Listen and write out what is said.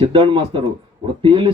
ಸಿದ್ದಣ್ಣ ಮಾಸ್ತರು ವೃತ್ತಿಯಲ್ಲಿ.